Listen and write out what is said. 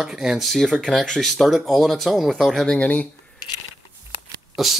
And see if it can actually start it all on its own without having any